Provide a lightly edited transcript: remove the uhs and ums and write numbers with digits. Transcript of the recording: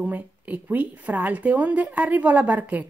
E qui, fra alte onde, arrivò la barchetta.